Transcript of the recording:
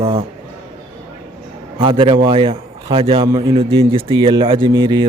ആദരവായ ഖാജ മുഈനുദ്ദീൻ ചിശ്തി അൽ അജ്മീരി.